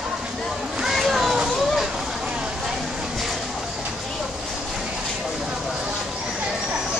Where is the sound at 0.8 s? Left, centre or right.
Centre.